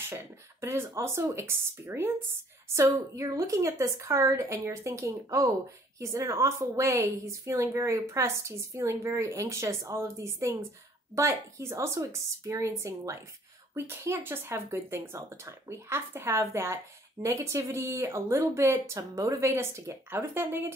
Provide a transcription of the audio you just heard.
But it is also experience. So you're looking at this card and you're thinking, oh, he's in an awful way. He's feeling very oppressed. He's feeling very anxious, all of these things. But he's also experiencing life. We can't just have good things all the time. We have to have that negativity a little bit to motivate us to get out of that negativity.